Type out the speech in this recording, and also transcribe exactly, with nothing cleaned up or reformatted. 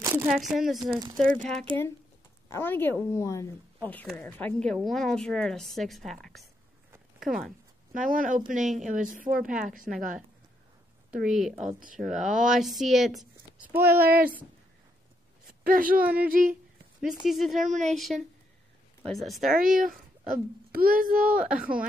Two packs in. This is our third pack in. I want to get one ultra rare. If I can get one ultra rare out of six packs. Come on. My one opening, it was four packs, and I got three ultra. Oh, I see it. Spoilers! Special energy. Misty's Determination. What is that? Staryu? A Blizzle? Oh my.